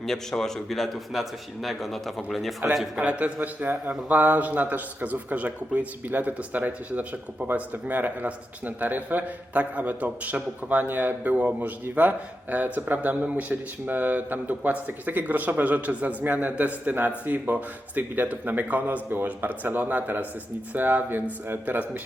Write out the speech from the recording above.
Nie przełożył biletów na coś innego, no to w ogóle nie wchodzi w grę. Ale to jest właśnie ważna też wskazówka, że jak kupujecie bilety, to starajcie się zawsze kupować te w miarę elastyczne taryfy, tak aby to przebukowanie było możliwe. Co prawda my musieliśmy tam dopłacić jakieś takie groszowe rzeczy za zmianę destynacji, bo z tych biletów na Mykonos było już Barcelona, teraz jest Nicea, więc teraz musimy